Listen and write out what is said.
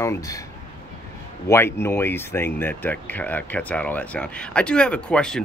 White noise thing that cuts out all that sound. I do have a question.